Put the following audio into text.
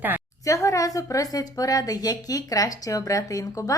Цього разу просять поради, які краще обрати інкубатор.